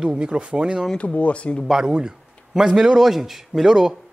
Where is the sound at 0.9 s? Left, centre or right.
Left.